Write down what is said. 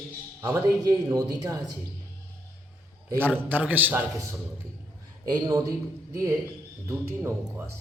আমাদের এই যে নদীটা আছে, এই দ্বারকেশ্বর। দ্বারকেশ্বর নদী, এই নদী দিয়ে দুটি নৌকো আসে।